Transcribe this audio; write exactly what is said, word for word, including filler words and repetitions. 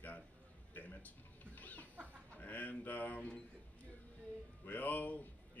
God damn it. And um, we all.